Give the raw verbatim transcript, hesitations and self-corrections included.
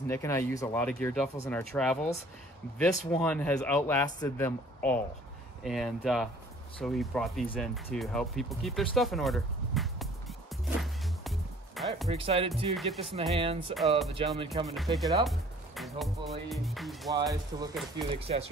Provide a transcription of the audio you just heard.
Nick and I use a lot of gear duffels in our travels. This one has outlasted them all. And uh, so we brought these in to help people keep their stuff in order. All right, pretty excited to get this in the hands of the gentleman coming to pick it up, and hopefully he's wise to look at a few of the accessories.